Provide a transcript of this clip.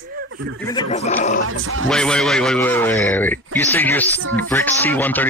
Give me the crystal! Wait. You said you're Brick C-130.